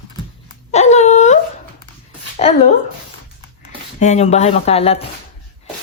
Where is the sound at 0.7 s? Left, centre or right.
Centre.